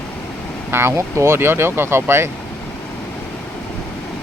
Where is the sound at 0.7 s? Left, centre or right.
Right.